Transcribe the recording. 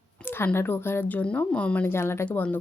ঠান্ডা ঢোকার জন্য মানে জানলাটাকে বন্ধ।